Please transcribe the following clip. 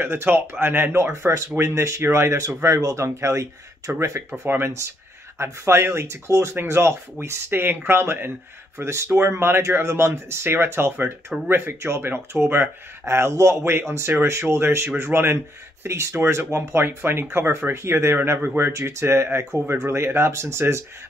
At the top, and not her first win this year either, so very well done, Kelly. Terrific performance. And finally, to close things off, we stay in Cramlington for the Store Manager of the Month, Sarah Telford. Terrific job in October. A lot of weight on Sarah's shoulders. She was running 3 stores at one point, finding cover for here, there and everywhere due to COVID-related absences.